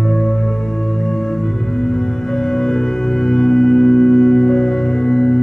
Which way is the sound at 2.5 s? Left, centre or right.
Centre.